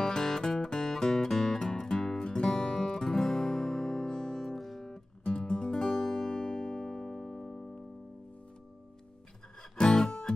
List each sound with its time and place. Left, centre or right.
0.0 s music: centre
4.4 s music: centre
4.8 s music: left
6.5 s music: left
9.8 s music: left